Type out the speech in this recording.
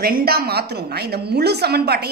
ரெண்டா மாத்தணும்னா இந்த முழு சமன்பாட்டையும்.